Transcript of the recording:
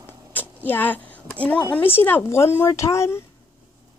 Yeah, you know what? Let me see that one more time.